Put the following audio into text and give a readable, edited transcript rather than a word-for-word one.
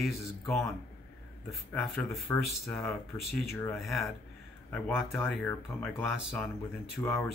Haze is gone. After the first procedure I had, I walked out of here, put my glasses on, and within 2 hours.